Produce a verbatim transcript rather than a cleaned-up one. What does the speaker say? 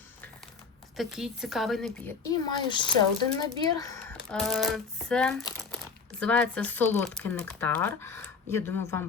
Такий цікавий набір. І маю ще один набір. Це називається "Солодкий нектар". Я думаю, вам